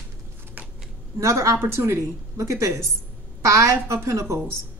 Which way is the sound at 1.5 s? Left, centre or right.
Right.